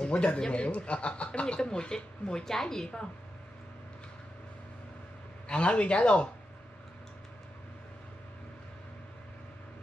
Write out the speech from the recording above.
Không có cho tìm hiểu. Giống như cái mùi trái gì phải không? Ăn hết nguyên trái luôn.